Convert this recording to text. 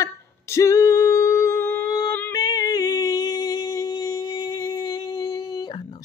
To me. I know.